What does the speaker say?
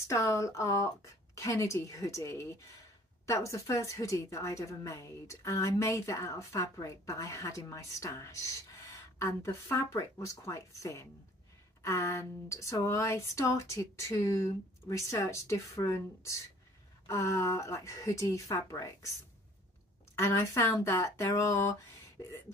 Style Arc Kennedy hoodie. That was the first hoodie that I'd ever made, and I made that out of fabric that I had in my stash, and the fabric was quite thin, and so I started to research different like hoodie fabrics, and I found that there are